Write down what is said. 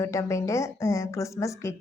250-ന്റെ Christmas kit.